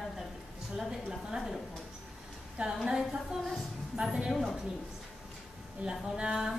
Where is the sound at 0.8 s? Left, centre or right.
Centre.